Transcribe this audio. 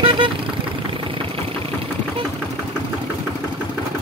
(no speech)